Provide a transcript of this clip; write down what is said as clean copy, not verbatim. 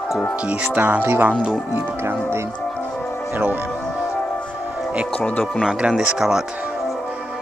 Ecco chi sta arrivando il grande eroe. Eccolo dopo una grande scalata.